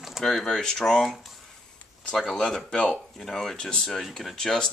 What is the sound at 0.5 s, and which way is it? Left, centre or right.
Speech, centre.